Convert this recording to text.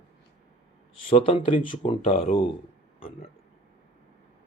స్వతంత్రించుకుంటారు అన్నాడు.